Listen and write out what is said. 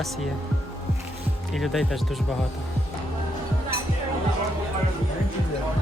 Є. І людей теж дуже багато.